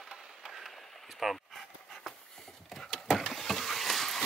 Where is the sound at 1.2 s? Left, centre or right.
Centre.